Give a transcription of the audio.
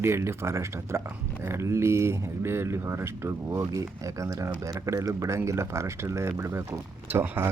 ಹೆಗ್ಡೆಹಳ್ಳಿ forest ಹತ್ರ. ಅಲ್ಲಿ ಹೆಗ್ಡೆಹಳ್ಳಿ ಫಾರೆಸ್ಟಿಗೆ ಹೋಗಿ, ಯಾಕಂದರೆ ನಾವು ಬೇರೆ ಕಡೆ ಎಲ್ಲೂ ಬಿಡೋಂಗಿಲ್ಲ, ಫಾರೆಸ್ಟಲ್ಲೇ ಬಿಡಬೇಕು. ಸೊ.